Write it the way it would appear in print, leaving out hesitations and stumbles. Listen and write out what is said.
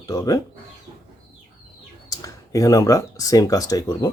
হবে। এখানে আমরা সেম কাজটাই করব।